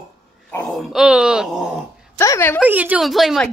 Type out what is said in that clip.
Oh. Batman, what are you doing playing my